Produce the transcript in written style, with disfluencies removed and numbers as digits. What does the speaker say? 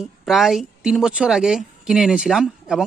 প্রায় 3 বছর আগে কিনে এনেছিলাম এবং